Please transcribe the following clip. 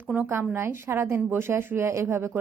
কোনো কাম নাই, সারাদিন বসে শুয়ে এভাবে।